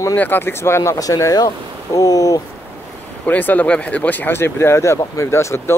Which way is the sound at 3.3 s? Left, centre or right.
Left.